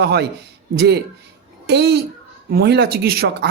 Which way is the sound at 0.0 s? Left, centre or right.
Right.